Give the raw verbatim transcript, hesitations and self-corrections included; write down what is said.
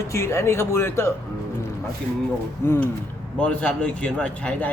ฉีดอันนี้คาร์บูเรเตอร์ อืม บางทีมันงง อืม บริษัทเลยเขียนว่าใช้ได้